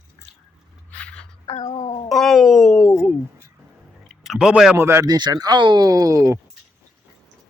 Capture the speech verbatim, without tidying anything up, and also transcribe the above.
Oo. Babaya mı verdin sen? Oo.